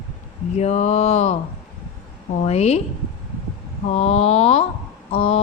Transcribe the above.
ยอ หอย หอ อ.